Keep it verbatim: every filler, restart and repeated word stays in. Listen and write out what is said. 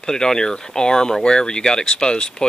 Put it on your arm or wherever you got exposed.